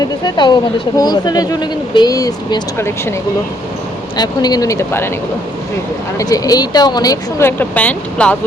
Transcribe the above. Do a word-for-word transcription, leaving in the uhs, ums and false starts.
নিতে চায় তাও আমাদের সাথে হোলসেলের জন্য কিন্তু best best collection এগুলো, এখনই কিন্তু নিতে পারেন এগুলো। এই যে, এই যে এইটা অনেক সুন্দর একটা প্যান্ট প্লাজো।